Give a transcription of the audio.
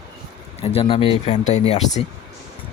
এর জন্য আমি এই ফ্যানটাই নিয়ে আসছি।